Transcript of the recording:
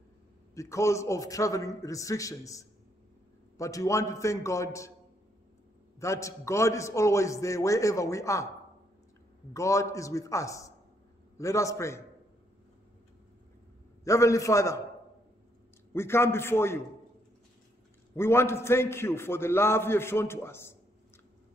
Because of traveling restrictions. But we want to thank God that God is always there wherever we are. God is with us. Let us pray. Heavenly Father, we come before you. We want to thank you for the love you have shown to us.